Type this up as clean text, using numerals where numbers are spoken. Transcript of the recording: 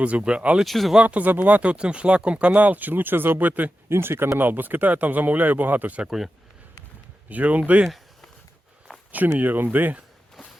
Би. Але чи варто забивати оцим шлаком канал, чи лучше зробити інший канал, бо з Китаю там замовляю багато всякої ерунди, чи не ерунди.